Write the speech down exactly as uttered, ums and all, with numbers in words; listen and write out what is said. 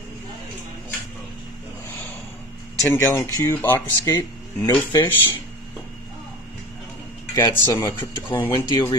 ten gallon cube aquascape, no fish. Got some uh, Cryptocoryne wendtii over